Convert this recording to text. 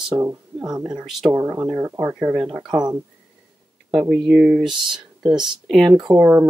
Also in our store on ourcaravan.com. But we use this Ancor